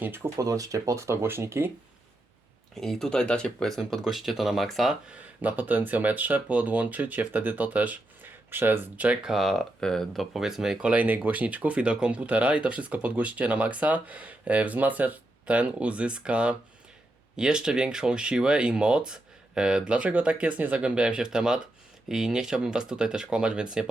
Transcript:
Głośniczków, podłączycie pod to głośniki i tutaj dacie, powiedzmy, podgłosicie to na maksa na potencjometrze, podłączycie wtedy to też przez jacka do, powiedzmy, kolejnych głośniczków i do komputera i to wszystko podgłosicie na maksa. Wzmacniacz ten uzyska jeszcze większą siłę i moc. Dlaczego tak jest, nie zagłębiałem się w temat i nie chciałbym Was tutaj też kłamać, więc nie